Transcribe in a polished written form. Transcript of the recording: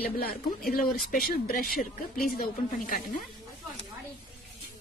அவைலபிளா இருக்கும். இதுல ஒரு ஸ்பெஷல் பிரஷ் இருக்கு. ப்ளீஸ் இதை ஓபன் பண்ணி காட்டுங்க.